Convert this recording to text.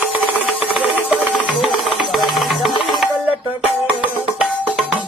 गरीबाची पोर बाई लटक.